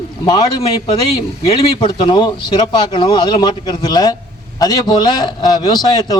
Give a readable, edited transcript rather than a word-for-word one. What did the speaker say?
மாடு மேய்ப்பதை எளிமைப்படுத்தணும், சிறப்பாக்கணும், அதில் மாற்றுக்கிறது இல்லை. அதே போல் விவசாயத்தை.